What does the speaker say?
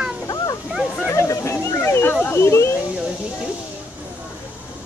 Oh, Edie. Isn't he cute?